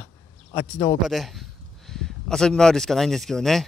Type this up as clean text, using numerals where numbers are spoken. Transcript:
あっちの丘で遊び回るしかないんですけどね。